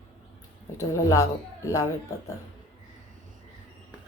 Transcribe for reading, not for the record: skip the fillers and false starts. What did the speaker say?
এটা হলো লাউয়ের পাতা।